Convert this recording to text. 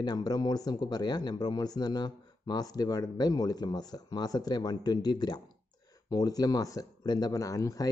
Number of moles നമുക്ക് പറയാം. Number of moles എന്ന് പറഞ്ഞാൽ mass divided by molecular mass. Mass എത്രയാണ്? 120 gram. Molecular mass ഇവിടെ എന്താ പറയുക?